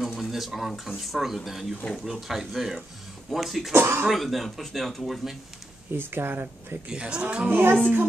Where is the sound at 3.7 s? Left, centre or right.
Right.